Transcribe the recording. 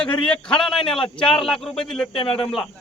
घरी एक खडा नाही नेला. 4 लाख रुपये दिलेत त्या मॅडमला.